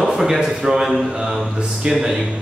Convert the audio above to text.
Don't forget to throw in the skin that you